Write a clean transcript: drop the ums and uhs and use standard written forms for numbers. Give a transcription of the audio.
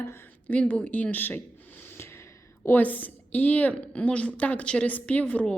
він був інший. Ось, і так, через півроку.